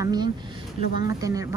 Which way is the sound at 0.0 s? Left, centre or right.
Centre.